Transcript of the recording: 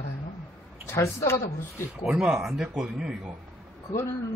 잘 쓰다가다 모를 수도 있고. 얼마 안 됐거든요, 이거. 그거는.